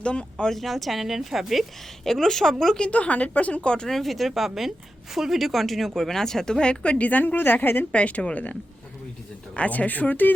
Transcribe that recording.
একদম অরিজিনাল চ্যানেলের ফ্যাব্রিক। এগুলো সবগুলো কিন্তু 100% কটনের ভিতরে পাবেন। Full video continue করবেন। আচ্ছা, তো ভাই, একটু ডিজাইনগুলো দেখাই দেন, প্রাইসটা বলে দেন। আচ্ছা, শুরুতেই।